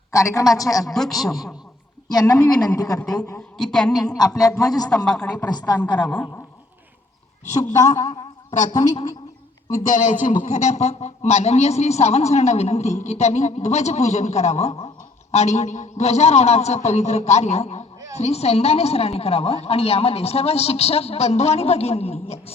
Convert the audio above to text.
कार्यक्रमाचे अध्यक्ष यांना मी विनंती करते की त्यांनी आपल्या ध्वजस्तंभाकडे प्रस्थान करावं. शुभदा प्राथमिक विद्यालयाचे मुख्याध्यापक माननीय श्री सावंत सरांना विनंती की त्यांनी ध्वजपूजन करावं आणि ध्वजारोहणाचं पवित्र कार्य श्री सैंदाने सरांनी करावं आणि यामध्ये सर्व शिक्षक बंधू आणि भगिनी.